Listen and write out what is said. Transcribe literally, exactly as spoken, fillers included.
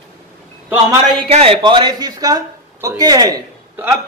तो हमारा ये क्या है, पावर आईसी इसका ओके है। तो अब।